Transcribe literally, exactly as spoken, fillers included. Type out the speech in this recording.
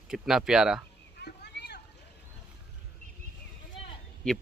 कितना प्यारा। ये।